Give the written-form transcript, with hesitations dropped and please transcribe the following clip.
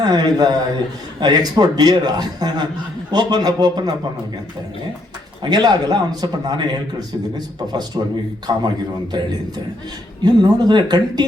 ಇಲ್ಲ export beer? Open up, open up ಅನ್ನೋಕೆ ಅಂತ ಹೇಳಿ. ಹಂಗೆಲ್ಲ ಆಗಲ್ಲ, ಅವ್ನು ಸ್ವಲ್ಪ ನಾನೇ ಹೇಳ್ ಕಳ್ಸಿದ್ದೀನಿ, ಸ್ವಲ್ಪ first one week com ಆಗಿರು ಅಂತ ಹೇಳಿ. ಇವ್ನು ನೋಡಿದ್ರೆ.